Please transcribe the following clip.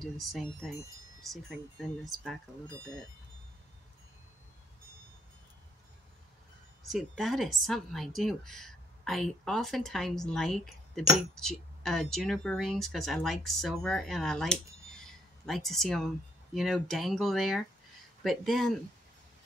Do the same thing. See if I can bend this back a little bit. See, that is something I do. I oftentimes like the big juniper rings because I like silver and I like to see them, you know, dangle there. But then